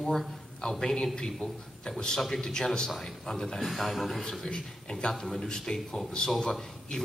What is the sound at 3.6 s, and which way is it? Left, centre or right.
Speech, centre.